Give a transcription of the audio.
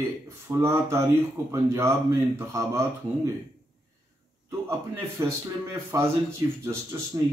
फलां तारीख को पंजाब में इंतखाबात होंगे, तो अपने फैसले में फाजिल चीफ जस्टिस ने।